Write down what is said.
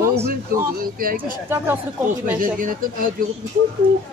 Ogen, donkere kijkers. Dank wel voor de complimenten. Volgens mij zet ik net een uit. Koek, koek.